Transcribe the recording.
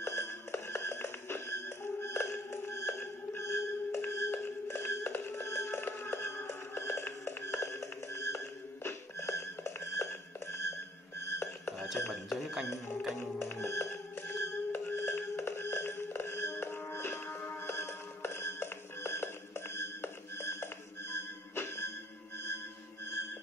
Chết bẩn dưới canh mục.